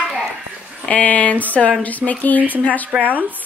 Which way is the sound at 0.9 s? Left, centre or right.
Left.